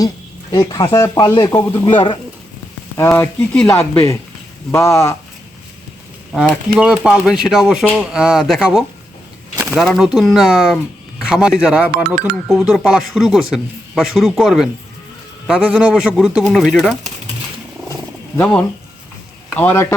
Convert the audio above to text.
এই খাঁচায় পাললে কবুতরগুলার কি কি লাগবে বা কিভাবে পালবেন সেটা অবশ্য দেখাবো। যারা নতুন খামারি যারা বা নতুন কবুতর পালা শুরু করছেন বা শুরু করবেন তাদের জন্য অবশ্য গুরুত্বপূর্ণ ভিডিওটা। যেমন আমার একটা